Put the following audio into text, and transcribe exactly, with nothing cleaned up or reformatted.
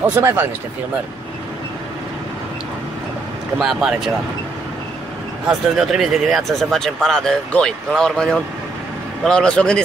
O să mai fac niște filmări, că mai apare ceva. Astăzi ne-au trimis de dimineață să facem paradă goi. Până la urmă ne-au, până la urmă s-au gândit.